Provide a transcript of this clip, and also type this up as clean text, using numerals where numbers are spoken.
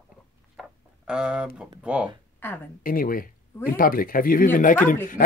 Waar? Evan. Anywhere. Where? In public. Have you ever been naked? Public?